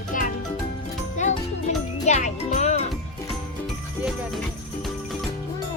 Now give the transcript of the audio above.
กัน แล้วคือมันใหญ่มาก เรียกกัน